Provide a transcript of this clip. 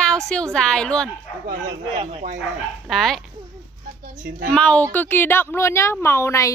Cao siêu dài luôn. Đấy. Màu cực kỳ đậm luôn nhá. Màu này.